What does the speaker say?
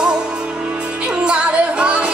Nalewali.